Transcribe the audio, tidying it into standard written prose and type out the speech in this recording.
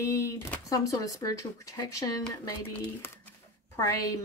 Need some sort of spiritual protection, maybe pray,